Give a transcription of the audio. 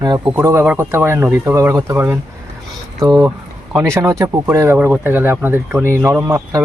আপনারা পুকুরেও ব্যবহার করতে পারেন, নদীতেও ব্যবহার করতে পারবেন। তো কন্ডিশন হচ্ছে পুকুরে ব্যবহার করতে গেলে আপনাদের একটুখানি নরম মাখতে হবে।